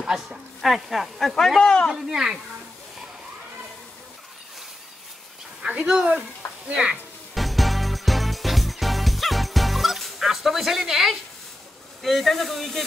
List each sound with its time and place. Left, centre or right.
0.0 s speech: centre
0.6 s speech: centre
1.6 s speech: centre
1.9 s speech: centre
5.9 s speech: centre
7.3 s music: centre
12.0 s speech: centre